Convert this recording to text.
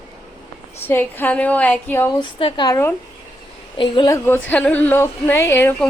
সেখানেও একই অবস্থা, কারণ এগুলা গোছানোর লোক নাই। এরকম।